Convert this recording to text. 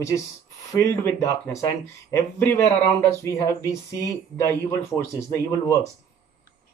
Which is filled with darkness, and everywhere around us we see the evil forces, the evil works.